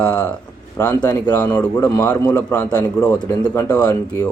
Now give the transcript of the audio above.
ప్రాంతానికి రానోడు కూడా మారుమూల ప్రాంతానికి కూడా పోతాడు. ఎందుకంటే వానికి.